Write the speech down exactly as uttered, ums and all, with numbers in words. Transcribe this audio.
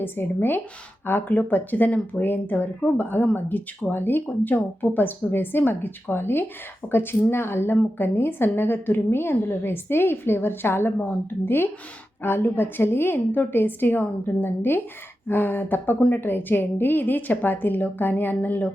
వేసేయడమే. ఆకులో పచ్చిదనం పోయేంత వరకు బాగా మగ్గించుకోవాలి. కొంచెం ఉప్పు పసుపు వేసి మగ్గించుకోవాలి. ఒక చిన్న అల్లం ముక్కని సన్నగా తురిమి అందులో వేస్తే ఈ ఫ్లేవర్ చాలా బాగుంటుంది. ఆలు బచ్చలి ఎంతో టేస్టీగా ఉంటుందండి. తప్పకుండా ట్రై చేయండి. ఇది చపాతీల్లో కానీ అన్నంలో.